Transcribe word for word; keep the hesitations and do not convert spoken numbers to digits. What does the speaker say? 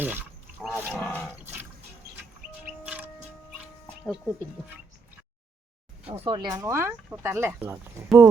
હવે ખૂટી ગયું. હવે છોડ લેવાનું. હા, ઉતાર લે.